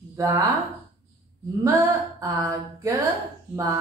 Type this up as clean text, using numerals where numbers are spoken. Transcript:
The, M, A, G,